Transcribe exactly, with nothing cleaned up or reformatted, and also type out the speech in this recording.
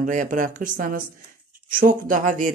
Bırakırsanız çok daha verimli.